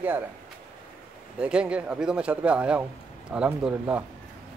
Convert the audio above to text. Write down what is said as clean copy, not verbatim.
क्या रहा है, देखेंगे। अभी तो मैं छत पे आया हूँ अल्हम्दुलिल्लाह।